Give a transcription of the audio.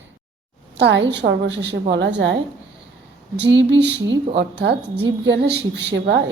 তাই সর্বশেষে বলা যায়, জীবই শিব, অর্থাৎ জীবজ্ঞানে শিবসেবা।